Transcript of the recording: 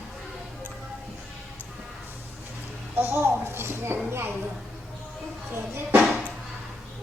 โอ้โหมันแข็งใหญ่เลย เขียนด้วย.